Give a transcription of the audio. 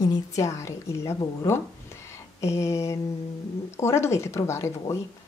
Iniziare il lavoro. Ora dovete provare voi.